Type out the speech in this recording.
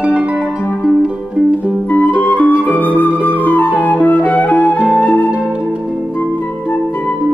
(no speech)